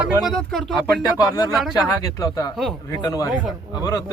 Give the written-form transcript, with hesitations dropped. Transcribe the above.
आम्ही मदत करतो. आपण त्या कॉर्नरला चहा घेतला होता रिटर्न वारीला, बरोबर.